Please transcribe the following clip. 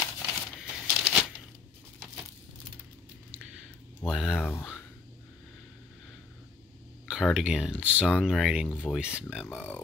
Wow. Cartigan, songwriting voice memo.